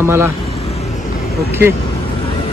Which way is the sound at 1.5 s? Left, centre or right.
Centre.